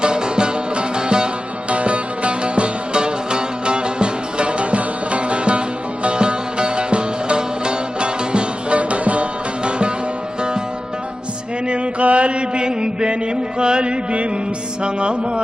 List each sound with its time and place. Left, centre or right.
0.0 s music: right
1.7 s music: right
9.6 s music: right
11.7 s mantra: right
13.6 s music: right